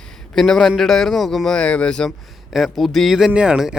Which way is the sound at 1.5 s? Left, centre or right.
Centre.